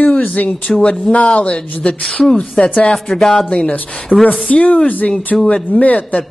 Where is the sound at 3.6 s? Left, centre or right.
Left.